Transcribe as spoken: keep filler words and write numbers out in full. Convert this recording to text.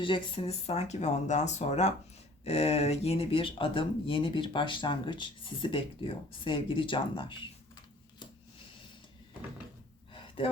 Çözeceksiniz sanki ve ondan sonra e, yeni bir adım, yeni bir başlangıç sizi bekliyor sevgili canlar.